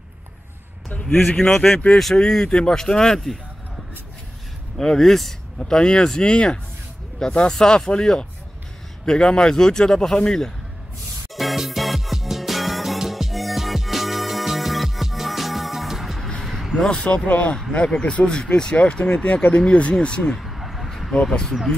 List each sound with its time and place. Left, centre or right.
1.2 s speech: left
1.5 s speech: centre
4.7 s speech: centre
5.7 s speech: left
11.3 s music: centre
16.7 s speech: centre
17.0 s speech: left
20.3 s a sound: centre
21.1 s speech: centre